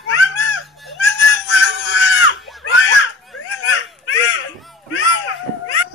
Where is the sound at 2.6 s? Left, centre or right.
Left.